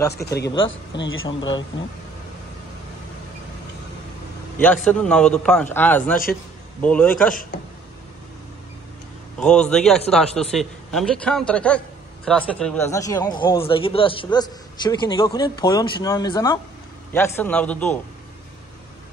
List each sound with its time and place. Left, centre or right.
0.1 s a man's voice: left
4.6 s a man's voice: centre
7.1 s a man's voice: left
9.4 s a man's voice: centre